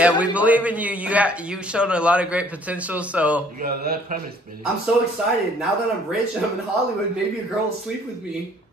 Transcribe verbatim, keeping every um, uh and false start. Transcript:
Yeah, we believe in you. You ha- you've shown a lot of great potential, so. You got a lot of promise, baby. I'm so excited. Now that I'm rich and I'm in Hollywood, maybe a girl will sleep with me.